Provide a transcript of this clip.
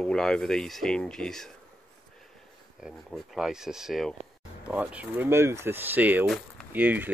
All over these hinges and replace the seal. Right, to remove the seal, usually.